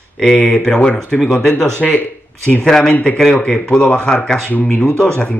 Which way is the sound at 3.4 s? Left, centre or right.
Centre.